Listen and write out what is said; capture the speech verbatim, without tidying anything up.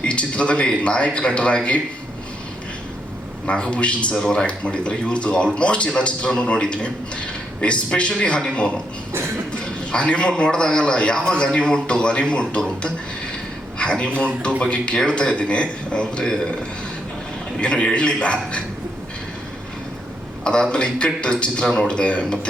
ಈ ಚಿತ್ರದಲ್ಲಿ ನಾಯಕ ನಟರಾಗಿ ನಾಗಭೂಷಣ್ ಸರ್ ಅವರು ಆ್ಯಕ್ಟ್ ಮಾಡಿದ್ದಾರೆ. ಇವ್ರದ್ದು ಆಲ್ಮೋಸ್ಟ್ ಎಲ್ಲ ಚಿತ್ರನೂ ನೋಡಿದ್ದೀನಿ, especially honeymoon. Honeymoon ನೋಡಿದಾಗಲ್ಲ, ಯಾವಾಗ honeymoon to, honeymoon to ಅಂತ. ಹನಿಮೂನ್ ಟು ಬಗ್ಗೆ ಕೇಳ್ತಾ ಇದ್ದೀನಿ, ಅಂದರೆ ಏನು ಹೇಳಲಿಲ್ಲ. ಅದಾದ್ಮೇಲೆ ಇಕ್ಕಟ್ಟು ಚಿತ್ರ ನೋಡಿದೆ, ಮತ್ತೆ.